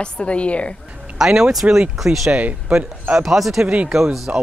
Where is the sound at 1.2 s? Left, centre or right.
Centre.